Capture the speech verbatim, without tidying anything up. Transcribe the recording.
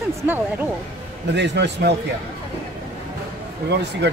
Doesn't smell at all. No, there's no smell here. We've obviously got